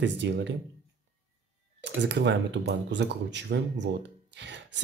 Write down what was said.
Это сделали. Закрываем эту банку, закручиваем. Вот.